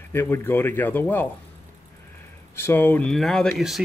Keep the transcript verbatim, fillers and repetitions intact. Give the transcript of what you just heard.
It would go together well. So now that you see